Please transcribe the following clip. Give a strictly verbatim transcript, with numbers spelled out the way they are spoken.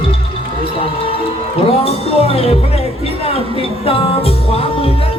พร้อมด้วยพระเอกที่น่าติดตามขวามือและ